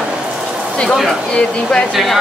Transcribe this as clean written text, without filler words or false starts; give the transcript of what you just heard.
是讲伊的年过。